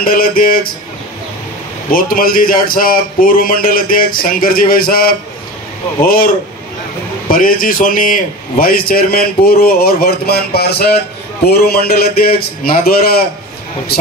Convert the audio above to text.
मंडल अध्यक्ष बोतमल जी जाट साहब, पूर्व मंडल अध्यक्ष शंकर जी भाई साहब और परेश जी सोनी वाइस चेयरमैन पूर्व और वर्तमान पार्षद, पूर्व मंडल अध्यक्ष नाथद्वारा।